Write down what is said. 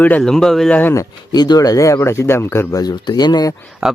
દોરડા લંબાવેલા છે ને એ દોરડા જાય આપણા સીધા ઘર બાજુ. તો એને.